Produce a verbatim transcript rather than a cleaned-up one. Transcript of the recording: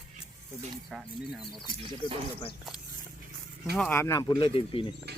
ไปเบิ่งสระนี่มีน้ำบ่ปีนี้จะไปเบิ่งกันไป เฮาอาบน้ำพุ่นเลยติปีนี้